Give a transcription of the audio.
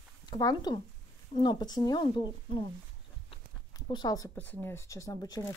Квантум, но по цене он был, ну, кусался по цене, если честно, обучение.